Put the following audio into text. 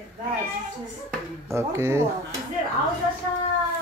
Okay. Bizler awızashar.